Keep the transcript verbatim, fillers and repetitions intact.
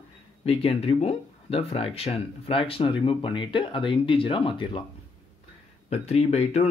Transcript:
We can remove the fraction. ஃப்ராக்ஷனை remove பண்ணிவிட்டு அதை இன்டிஜராக மாற்றிடலாம். இப்போ three by two.